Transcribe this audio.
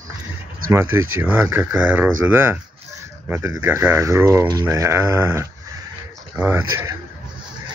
Смотрите, а какая роза, да? Смотрите, какая огромная. А, вот.